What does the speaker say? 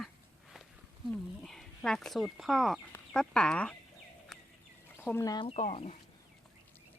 นี่หลักสูตรพ่อป้าป๋า พรมน้ำก่อน